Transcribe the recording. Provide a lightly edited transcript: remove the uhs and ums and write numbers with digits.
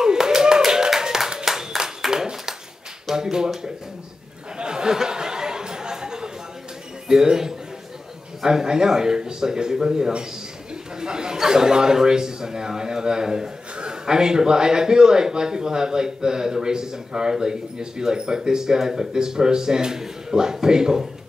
Yeah? Black people watch cartoons. Do they? I know, you're just like everybody else. There's a lot of racism now, I know that. I mean, for black, I feel like black people have like the racism card, like you can just be like, fuck this guy, fuck this person, black people.